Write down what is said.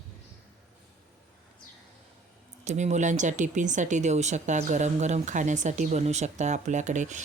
तुम्ही मुलांच्या टिफिनसाठी देऊ शकता, गरम गरम खाण्यासाठी बनवू शकता. आपल्याकडे.